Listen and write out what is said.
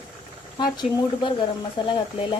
हा चिमूटभर गरम मसाला घातलेला.